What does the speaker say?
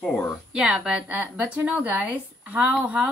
4. Yeah, but you know, guys, how